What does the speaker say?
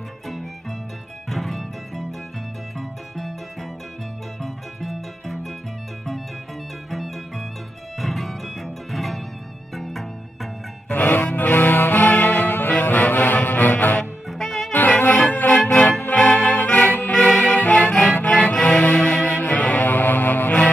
(no speech)